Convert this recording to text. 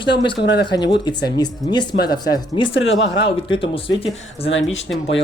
Почнемо ми з конкурента Honeywood, і це Myst. Myst Meta Всесвіт. Myst — рольова гра у відкритому світі з динамічним бойовим.